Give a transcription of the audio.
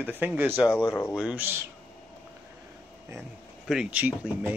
The fingers are a little loose and pretty cheaply made.